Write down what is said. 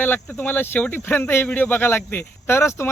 लागते तुम्हाला शेवटीपर्यंत हे व्हिडिओ बघा लागते, तरच तुम्हाला.